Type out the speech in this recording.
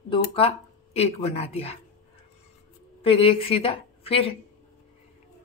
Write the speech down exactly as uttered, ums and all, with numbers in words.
दो का एक बना दिया, फिर एक सीधा, फिर।